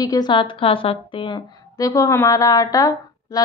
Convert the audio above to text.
के साथ खा सकते हैं। देखो हमारा आटा।